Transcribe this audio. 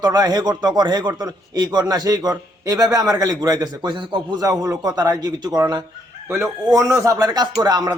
তোরা হে করতো কর, হে করতো, এই কর না সেই কর, এইভাবে আমার খালি ঘুরাইতেছে। কইছে পূজা হলো, তারা কি কিছু করে না, কইলে অন্য সাপ্লাইয়ের কাজ করে আমরা।